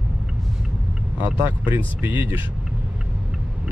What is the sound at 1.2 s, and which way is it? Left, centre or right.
Speech, right.